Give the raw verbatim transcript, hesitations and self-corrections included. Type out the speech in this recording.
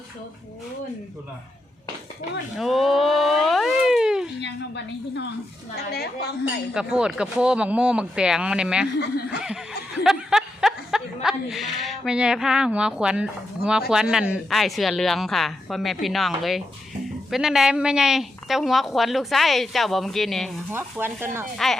โอ้ย ยังเนาะบัดนี้พี่น้อง แล้วความใส่ กระโพดกระโพหมักโม่หมักแตงมันนี่แหม ไม่ใช่ผ้าหัวขวนหัวขวนนั่นอ้ายเสือเหลืองค่ะพ่อแม่พี่น้องเลย เป็นจังไดแม่ใหญ่เจ้าหัวขวนลูกไส้เจ้าบ่เมื่อกี้นี่ หัวควนตัวเนาะ อ้าย